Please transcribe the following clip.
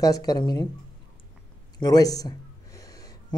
Cáscara, miren, gruesa.